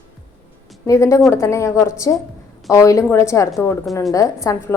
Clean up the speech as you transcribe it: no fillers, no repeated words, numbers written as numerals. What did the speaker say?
ഇനി ഇതിന്റെ കൂടെ തന്നെ ഞാൻ കുറച്ച് ഓയിലും കൂടെ ചേർത്ത് കൊടുക്കുന്നുണ്ട്. സൺഫ്ലവർ.